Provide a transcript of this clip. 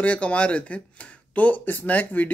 कमा रहे थे। तो स्नैक वीडियो।